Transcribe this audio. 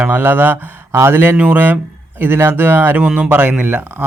അല്ലാതെ ആദിലെ നൂറെ ഇതിനകത്ത് ആരും ഒന്നും പറയുന്നില്ല.